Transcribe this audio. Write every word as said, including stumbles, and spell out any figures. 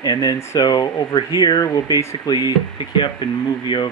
And then so over here, we'll basically pick you up and move you over.